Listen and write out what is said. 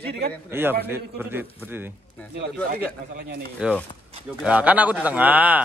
Iya, berdiri, berdiri, berdiri. Ini lagi sakit masalahnya nih. Yo. Ya kan aku di tengah.